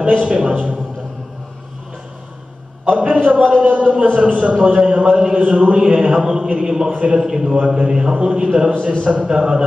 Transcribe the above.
इस पे वाजिब होता है। और फिर जब वालिदैन दुनिया से रुख़सत हो जाए, हमारे लिए ज़रूरी है हम उनके लिए मग़फ़िरत की दुआ करें, हम उनकी तरफ से सदका अदा।